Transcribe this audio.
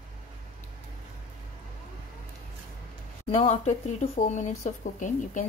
Now after 3 to 4 minutes of cooking, you can